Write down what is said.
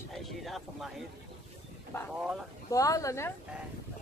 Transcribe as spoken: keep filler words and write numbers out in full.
É girafa, marreta, bola. Bola, né? É.